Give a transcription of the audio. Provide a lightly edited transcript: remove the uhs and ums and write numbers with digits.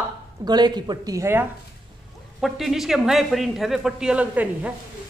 गले की पट्टी है या पट्टी नहीं, इसके महे प्रिंट है वे, पट्टी अलग तो नहीं है।